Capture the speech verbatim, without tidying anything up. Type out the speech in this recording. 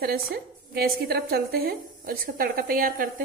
तरह से गैस की तरफ चलते हैं और इसका तड़का तैयार करते हैं।